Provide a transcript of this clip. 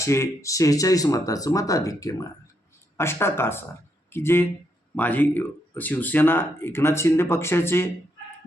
546 मताचं मताधिक्य मिळालं. आष्टा कासार की जे माजी शिवसेना एकनाथ शिंदे पक्षाचे.